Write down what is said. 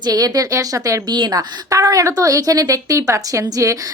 যে এর সাথে এর বিয়ে না, কারণ এটা তো এখানে দেখতেই পাচ্ছেন যে।